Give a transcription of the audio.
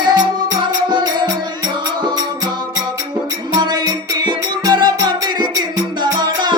మన ఇంటి ముందర పందిరి కింద.